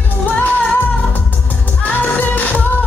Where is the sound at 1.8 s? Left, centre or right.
Left.